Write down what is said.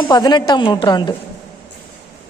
18ஆம் நூற்றாண்டு.